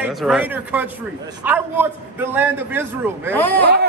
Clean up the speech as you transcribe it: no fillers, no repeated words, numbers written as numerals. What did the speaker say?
A greater country. I want the land of Israel, man.